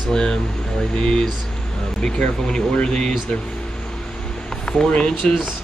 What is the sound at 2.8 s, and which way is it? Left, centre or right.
Speech, left.